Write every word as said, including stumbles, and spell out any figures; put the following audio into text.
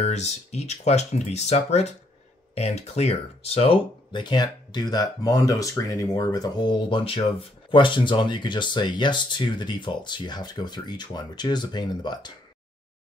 Each question to be separate and clear. So they can't do that Mondo screen anymore with a whole bunch of questions on that you could just say yes to the defaults. You have to go through each one, which is a pain in the butt.